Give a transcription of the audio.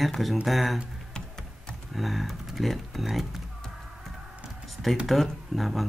Của chúng ta là điện lạnh, status là bằng.